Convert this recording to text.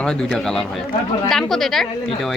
হয়, দুইটা কালার হয়। দাম কত এটার? এটাও।